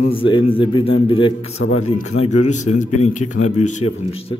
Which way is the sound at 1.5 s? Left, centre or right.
Left.